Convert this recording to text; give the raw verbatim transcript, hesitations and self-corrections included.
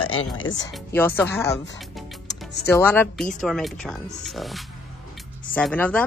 But anyways, you also have still a lot of Beast War Megatrons, so seven of them.